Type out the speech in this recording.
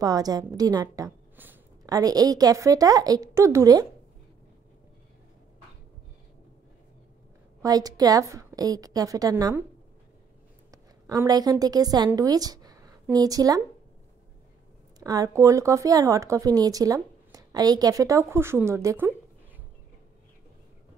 পাওয়া যায় ডিনারটা। আর এই ক্যাফেটা একটু দূরে, হোয়াইট ক্রাফট এই ক্যাফেটার নাম। আমরা এখান থেকে স্যান্ডউইচ নিয়েছিলাম আর কোল্ড কফি আর হট কফি নিয়েছিলাম। আর এই ক্যাফেটাও খুব সুন্দর, দেখুন।